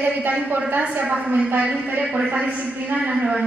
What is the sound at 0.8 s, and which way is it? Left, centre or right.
A man's voice, right.